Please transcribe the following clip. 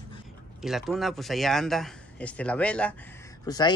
Y la tuna, pues allá anda, la vela, pues ahí.